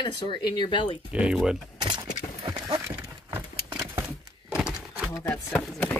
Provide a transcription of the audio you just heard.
Dinosaur in your belly. Yeah, you would. Oh, that stuff is amazing.